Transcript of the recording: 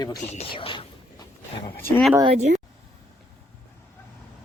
Gel babacığım. Ne babacığım?